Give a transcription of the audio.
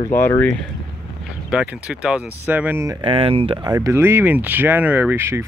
Lottery back in 2007, and I believe in January she